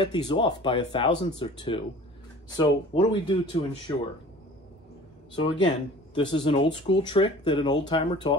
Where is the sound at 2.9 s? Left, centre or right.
Centre.